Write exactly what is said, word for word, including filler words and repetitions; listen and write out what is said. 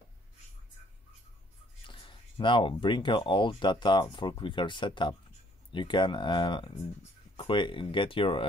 Now bring your old data for quicker setup. You can uh, get your